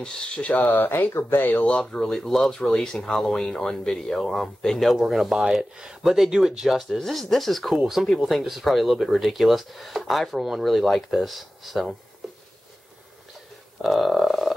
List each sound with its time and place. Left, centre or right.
0.0 s speech: centre
0.7 s speech: left
1.8 s speech: centre
13.7 s a sound: centre